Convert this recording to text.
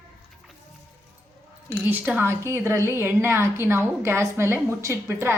ಈಗ ಇಷ್ಟು ಹಾಕಿ ಇದರಲ್ಲಿ ಎಣ್ಣೆ ಹಾಕಿ ನಾವು ಗ್ಯಾಸ್ ಮೇಲೆ ಮುಚ್ಚಿಟ್ಬಿಟ್ರೆ.